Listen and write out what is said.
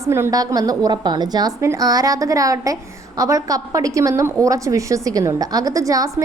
ഉണ്ടാകുമെന്ന് ഉറപ്പാണ്. ജാസ്മിൻ ആരാധകരാകട്ടെ അവൾ കപ്പടിക്കുമെന്നും ഉറച്ചു വിശ്വസിക്കുന്നുണ്ട്. അകത്ത് ജാസ്മിൻ.